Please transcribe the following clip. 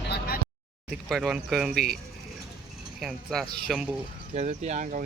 पैलवान कळंबी यांचा शंभू. त्याचं ते अंगावर.